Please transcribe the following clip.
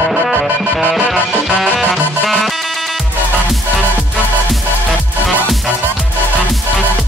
(no speech)